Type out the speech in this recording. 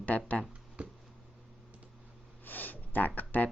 Pepe. Tak, Pepe.